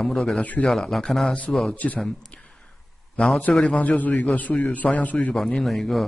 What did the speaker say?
部都给它去掉了，然后看它是否继承。然后这个地方就是一个双向数据绑定的一个。